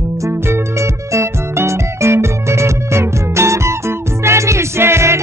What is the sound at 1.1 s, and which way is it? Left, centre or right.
Music, right.